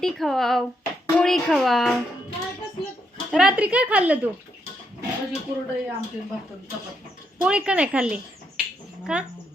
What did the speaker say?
ती खवाव, पोळी खवाव. रात्री काय खाल्लं तू? भजी, कुरडई, आमटी, भात, चपाती. पोळी का नाही खाल्ली का?